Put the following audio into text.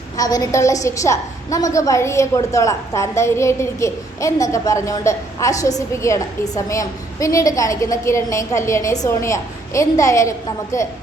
അവനിട്ടുള്ള ശിക്ഷ നമുക്ക് വഴിയെ കൊടുത്തോളാം, താൻ ധൈര്യമായിട്ടിരിക്കെ എന്നൊക്കെ പറഞ്ഞുകൊണ്ട് ആശ്വസിപ്പിക്കുകയാണ്. ഈ സമയം പിന്നീട് കാണിക്കുന്ന കിരണിനെയും കല്യാണിയെയും സോണിയ, എന്തായാലും നമുക്ക്